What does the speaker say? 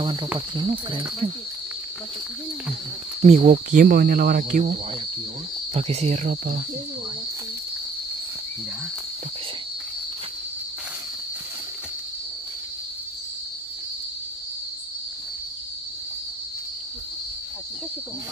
Lavan ropa aquí, no creo que. Mi huevo, ¿quién va a venir a lavar aquí, vos? Para que sí ropa, va. Mira. Para que sí.